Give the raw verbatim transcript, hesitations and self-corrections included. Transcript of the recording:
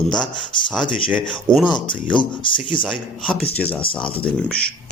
Sadece on altı yıl sekiz ay hapis cezası aldı denilmiş.